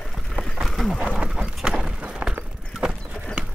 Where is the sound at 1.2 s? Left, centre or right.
Centre.